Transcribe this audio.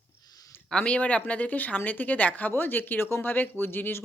আমি এবার আপনাদেরকে সামনে থেকে দেখাবো যে কীরকমভাবে জিনিসগুলো।